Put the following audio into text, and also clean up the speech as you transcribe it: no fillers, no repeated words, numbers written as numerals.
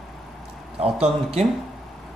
자, 어떤 느낌?